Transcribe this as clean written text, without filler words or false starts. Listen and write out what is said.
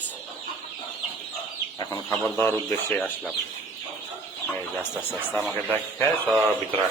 এখন খাবার দেওয়ার উদ্দেশ্যে আসলাম। এই যে আস্তে আস্তে আস্তে আমাকে দেখে সব ভিতরে।